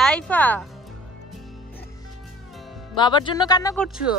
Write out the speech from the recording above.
IIFA, বাবার জন্য কান্না করছো?